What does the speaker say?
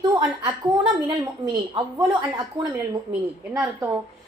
An அகூன மினல் முஃமினீன், அவ்வளு an அகூன மினல் முஃமினீன். என்ன அர்த்தம்?